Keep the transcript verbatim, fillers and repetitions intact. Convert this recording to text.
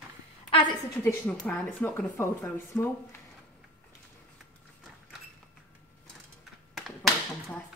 As it's a traditional pram, it's not going to fold very small. Put the brake on first.